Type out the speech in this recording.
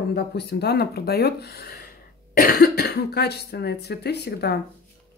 Допустим, да, она продает качественные цветы всегда.